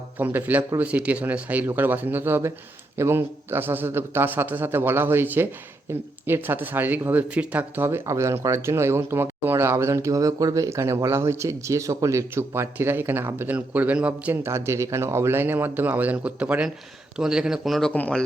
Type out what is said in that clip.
ফর্মটা fill up করবে সেই স্টেশনের স্থায়ী লোকাল বাসিন্দা হতে হবে। এবং তার সাথে সাথে বলা হয়েছে, এর সাথে শারীরিকভাবে ফিট থাকতে হবে আবেদন করার জন্য। এবং তোমরা আবেদন কীভাবে করবে, এখানে বলা হয়েছে যে সকল ইচ্ছুক প্রার্থীরা এখানে আবেদন করবেন ভাবছেন, তাদের এখানে অফলাইনের মাধ্যমে আবেদন করতে পারেন। তোমাদের এখানে কোনো রকম।